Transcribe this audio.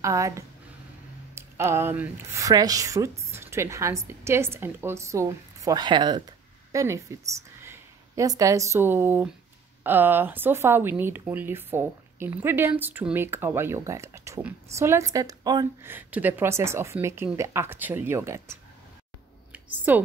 add fresh fruits to enhance the taste and also for health benefits. Yes guys, so far we need only 4 ingredients to make our yogurt at home. So let's get on to the process of making the actual yogurt. So